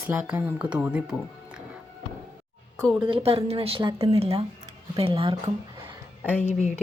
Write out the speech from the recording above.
മനസ്സിലാക്കാൻ നമുക്ക് തോന്നിപ്പോവും. കൂടുതൽ പറഞ്ഞ് വഷളാക്കുന്നില്ല. അപ്പോൾ എല്ലാവർക്കും ഈ വീഡിയോ.